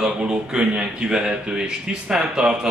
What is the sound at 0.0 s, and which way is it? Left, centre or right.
A man's voice, centre.